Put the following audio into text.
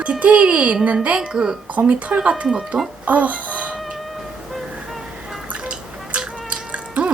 디테일이 있는데 그 거미 털 같은 것도.